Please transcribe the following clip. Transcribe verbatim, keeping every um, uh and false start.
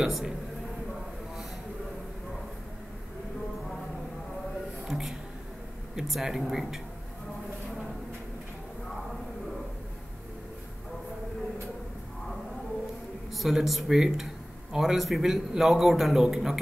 Are saying. Okay, it's adding, wait. So let's wait, or else we will log out and log in. Okay.